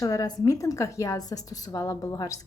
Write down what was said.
Раз в мітинках я застосувала болгарський.